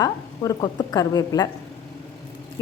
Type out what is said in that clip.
ஒரு கொத்து கருவேப்பிலை.